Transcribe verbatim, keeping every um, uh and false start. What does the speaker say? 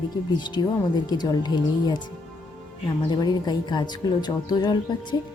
এদিকে বৃষ্টিও আমাদেরকে জল ঢেলেই আছে। আর আমাদের বাড়ির এই গাছগুলো যত জল পাচ্ছে।